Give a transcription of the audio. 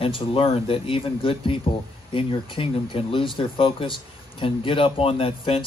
And to learn that even good people in your kingdom can lose their focus, can get up on that fence.